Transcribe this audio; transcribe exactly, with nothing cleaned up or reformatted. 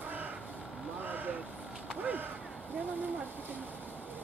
Молодець. Ой, прямо на маршруті.